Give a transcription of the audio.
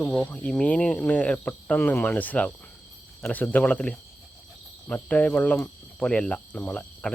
ഈ മീനിന് പെട്ടെന്ന് മനസ്സിലാവും. നല്ല ശുദ്ധവെള്ളത്തിൽ, മറ്റേ വെള്ളം പോലെയല്ല നമ്മളെ കടൽ.